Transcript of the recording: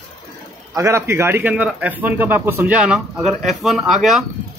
अगर आपकी गाड़ी के अंदर F1 का मैं आपको समझाया ना, अगर F1 आ गया।